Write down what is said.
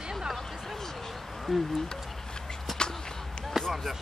Угу.